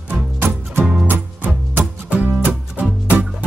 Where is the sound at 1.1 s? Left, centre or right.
Right.